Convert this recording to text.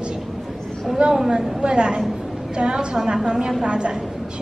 无论我们未来将要朝哪方面发展。